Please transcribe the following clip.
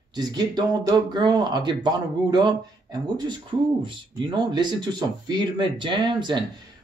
Just get dolled up, girl. I'll get bottle up, and we'll just cruise, you know, listen to some firme jams and